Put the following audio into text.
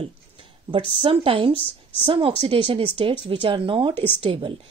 But sometimes some oxidation states which are not stable.